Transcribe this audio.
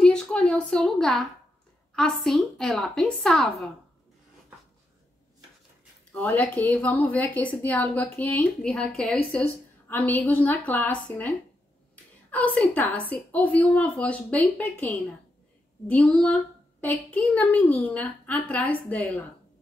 Escolher o seu lugar. Assim ela pensava. Olha aqui, vamos ver aqui esse diálogo aqui, hein? De Raquel e seus amigos na classe, né? Ao sentar-se, ouviu uma voz bem pequena, de uma pequena menina atrás dela.